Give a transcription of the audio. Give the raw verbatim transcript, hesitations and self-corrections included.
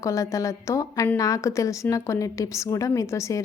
కొలతలతో అండ్ నాకు తెలిసిన కొన్ని టిప్స్ కూడా మీతో షేర్.